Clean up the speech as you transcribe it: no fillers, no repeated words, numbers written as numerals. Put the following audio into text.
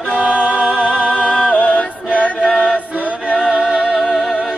Nebesuves.